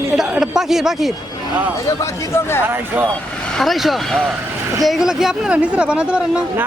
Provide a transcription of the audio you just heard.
এটা পাখির 250। আচ্ছা, এইগুলো কি আপনারা নিজেরা বানাতে পারেন না?